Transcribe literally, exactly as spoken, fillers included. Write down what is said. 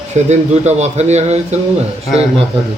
সেদিন দুইটা মাথা নিয়ে হয়েছিল না, সেই মাথা।